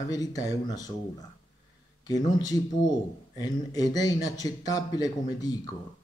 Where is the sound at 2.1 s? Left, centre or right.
Centre.